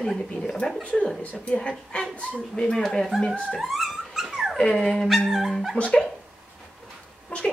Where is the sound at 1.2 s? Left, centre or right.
Left.